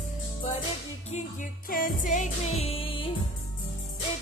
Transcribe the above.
But if you think you can take me, if